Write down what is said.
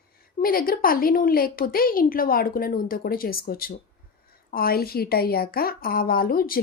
మీ దగ్గర పల్లి నూనె లేకపోతే ఇంట్లో వాడుకున్న నూనెతో కూడా చేసుకోవచ్చు. ఆయిల్ హీట్ అయ్యాక ఆవాలు,